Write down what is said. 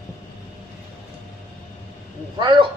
五花肉。